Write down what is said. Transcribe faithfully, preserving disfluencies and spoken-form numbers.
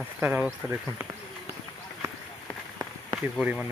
রাস্তার অবস্থা দেখুন কি পরিমাণে।